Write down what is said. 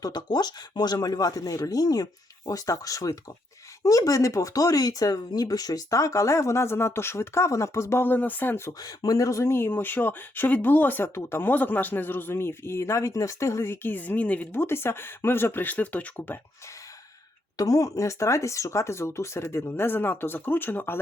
Хто також може малювати нейролінію ось так швидко. Ніби не повторюється, ніби щось так, але вона занадто швидка, вона позбавлена сенсу. Ми не розуміємо, що відбулося тут, а мозок наш не зрозумів, і навіть не встигли якісь зміни відбутися, ми вже прийшли в точку Б. Тому старайтесь шукати золоту середину. Не занадто закручено, але.